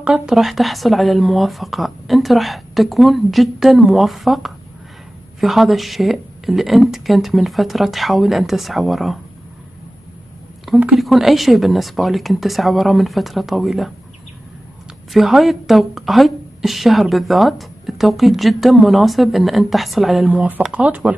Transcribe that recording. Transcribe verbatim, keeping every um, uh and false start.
فقط راح تحصل على الموافقة، أنت راح تكون جدا موفق في هذا الشيء اللي أنت كنت من فترة تحاول أن تسعى وراه. ممكن يكون أي شيء بالنسبة لك أنت تسعى وراه من فترة طويلة. في هاي التوق... هاي الشهر بالذات التوقيت جدا مناسب أن أنت تحصل على الموافقات.